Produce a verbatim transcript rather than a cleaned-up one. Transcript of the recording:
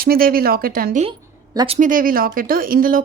Lakshmidevi locket అండి. Lakshmidevi locket ఇందులో.